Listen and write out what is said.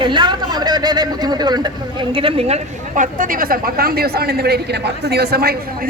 എല്ലാവർക്കും അവരവരുടേതായ ബുദ്ധിമുട്ടുകളുണ്ട്. എങ്കിലും നിങ്ങൾ 10 ദിവസം, 10-ാം ദിവസമാണ് ഇന്നിവിടെ ഇരിക്കുന്നത്. 10 ദിവസമായി.